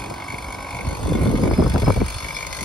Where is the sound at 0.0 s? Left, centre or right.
Centre.